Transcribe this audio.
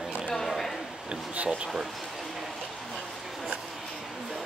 In Salzburg.